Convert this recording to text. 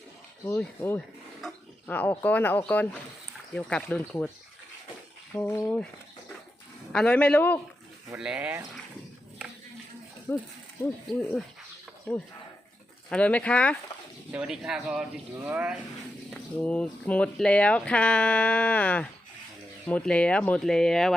อุ้ยอุ้ย เอาออกก่อนเอาออกก่อนเดี๋ยวกัดโดนขวด โอ้ยอร่อยไหมลูก หมดแล้ว อุ้ยอุ้ยอุ้ยอุ้ยอุ้ยอร่อยไหมคะ สวัสดีค่ะก่อนสวย โอ้หมดแล้วค่ะ หมดแล้วหมดแล้ว